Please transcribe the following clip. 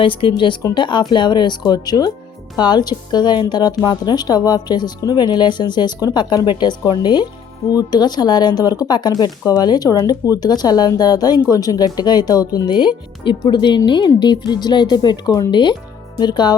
Ice cream చేసుకుంటే ఆ flavour వేసుకోవచ్చు. పాలు చిక్కగా అయిన తర్వాత మాత్రమే స్టవ్ ఆఫ్ చేసేసుకుని వెనిలా ఎసెన్స్ వేసుకుని పక్కన పెట్టేసుకోండి. పూర్తిగా చల్లారేంత వరకు పక్కన పెట్టుకోవాలి. చూడండి, పూర్తిగా చల్లారిన తర్వాత ఇంకొంచెం గట్టిగా అయితే అవుతుంది. ఇప్పుడు దీన్ని డీప్ ఫ్రిడ్జ్లో అయితే పెట్టుకోండి. మీరు.